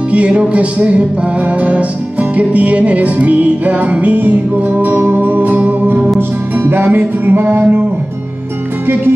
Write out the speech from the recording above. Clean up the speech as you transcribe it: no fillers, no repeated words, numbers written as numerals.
Quiero que sepas que tienes mil amigos. Dame tu mano, que